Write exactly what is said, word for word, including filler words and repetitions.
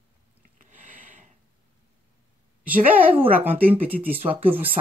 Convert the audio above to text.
Je vais vous raconter une petite histoire que vous savez.